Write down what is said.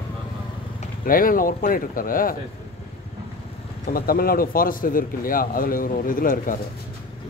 லைனில் ஒர்க் பண்ணிட்டு இருக்காரு. நம்ம தமிழ்நாடு ஃபாரஸ்ட் இது இருக்கு இல்லையா, அதில் இவர் ஒரு இதில் இருக்கார்.